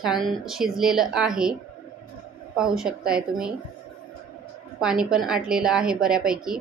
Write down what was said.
छान शिजलेलं आहे, पाहू शकताय तुम्ही, पाणी पण आटलेलं आहे बऱ्यापैकी.